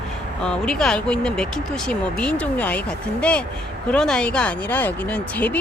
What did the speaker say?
우리가 알고 있는 맥킨토시 뭐 미인 종류 아이 같은데 그런 아이가 아니라 여기는 제비.